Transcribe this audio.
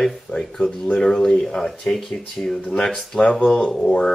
I could literally take you to the next level or